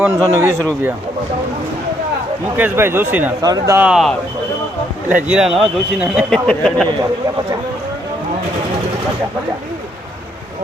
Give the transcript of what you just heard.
520 રૂપિયા મુકેશભાઈ જોશીના. સરદાર. એટલે જીરાના હો, જોશીના નહીં.